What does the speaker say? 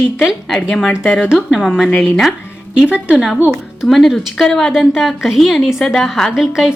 ಶೀತಲ್ ಅಡುಗೆ ಮಾಡ್ತಾ ಇರೋದು ನಮ್ಮ ಮನೇಲಿನ. ಇವತ್ತು ನಾವು ತುಂಬಾ ರುಚಿಕರವಾದಂಥ ಕಹಿ ಅನಿಸದ ಹಾಗಲಕಾಯಿ.